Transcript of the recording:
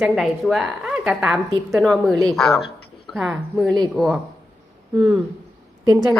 จังใดตัวก็ตามติดตัวเนาะ มื้อเลขออก ค่ะ มื้อเลขออก เป็นจัง